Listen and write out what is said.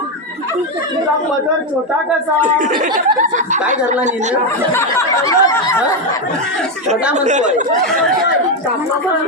तुझा पदर छोटा कसा? काय धरला नेने? छोटा म्हणतोय.